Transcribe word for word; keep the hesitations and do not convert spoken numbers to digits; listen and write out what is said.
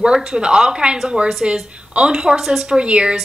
Worked with all kinds of horses, owned horses for years.